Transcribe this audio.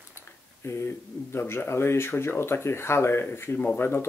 Dobrze, ale jeśli chodzi o takie hale filmowe, no to